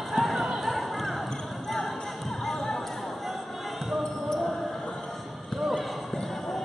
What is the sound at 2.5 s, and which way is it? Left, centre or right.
Basketball bounce, left.